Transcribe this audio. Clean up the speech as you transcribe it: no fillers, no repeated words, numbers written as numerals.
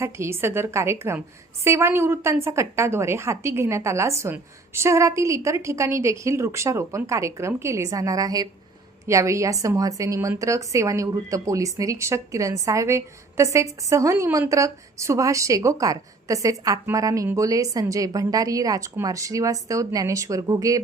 साठी सदर कार्यक्रम सेवानिवृत्तांचा कट्टाद्वारे हाती घेण्यात आला असून शहरातील इतर ठिकाणी देखील वृक्षारोपण कार्यक्रम केले जाणार आहेत. यावेळी या समूहाचे निमंत्रक सेवानिवृत्त पोलीस निरीक्षक किरण साळवे तसेच सहनिमंत्रक सुभाष शेगोकार तसेच आत्माराम इंगोले, संजय भंडारी, राजकुमार श्रीवास्तव, ज्ञानेश्वर घुगे.